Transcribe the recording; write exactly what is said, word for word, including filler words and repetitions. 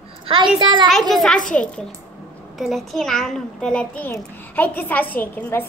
هاي هاي تسعة شيكل، ثلاثين عنهم ثلاثين. هاي تسعة شيكل بس.